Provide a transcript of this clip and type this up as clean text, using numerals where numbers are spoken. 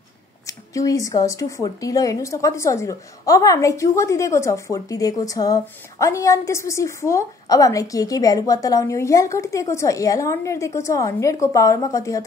Q is equals to 40। ल हेर्नुहोस् न कति सजिलो। अब हामीलाई क्यू कति दिएको छ? 40 दिएको छ। अनि त्यसपछि 4। अब हामीलाई के के भ्यालु पत्ता लगाउने हो? एल कति दिएको छ? एल 100 दिएको छ। 100को पावरमा कति छ?